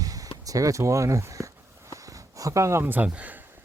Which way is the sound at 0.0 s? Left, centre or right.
Right.